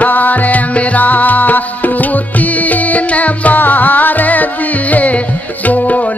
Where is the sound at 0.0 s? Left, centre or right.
Left.